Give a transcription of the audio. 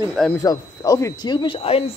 Mich auch viele Tiere mich ein.